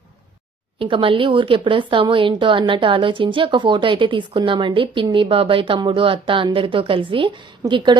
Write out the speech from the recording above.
ఇంకా మళ్ళీ ఊరికి ఎప్పుడు వస్తామో ఏంటో అన్నట్టు ఆలోచించి ఒక ఫోటో అయితే తీసుకున్నామండి, పిన్ని, బాబాయ్, తమ్ముడు, అత్త అందరితో కలిసి. ఇంక ఇక్కడ.